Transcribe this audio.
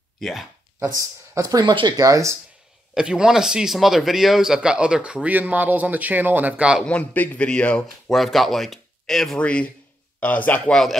Yeah, that's pretty much it, guys. If you want to see some other videos, I've got other Korean models on the channel, and I've got one big video where I've got like every Zakk Wylde.